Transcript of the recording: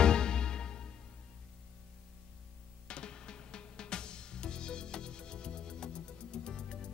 (no speech)